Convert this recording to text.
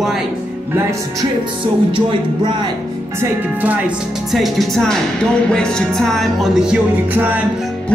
White. Life's a trip, so enjoy the ride. Take advice, take your time. Don't waste your time on the hill you climb.